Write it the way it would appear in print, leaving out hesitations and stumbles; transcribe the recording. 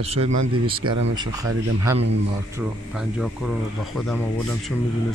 سوئد من 200 گرمش رو خریدم، همین مارک رو 50 کرون رو با خودم آوردم چون می‌دونستم.